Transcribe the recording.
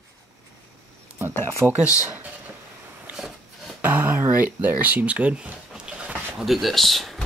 Let that focus. Alright, there, seems good. I'll do this.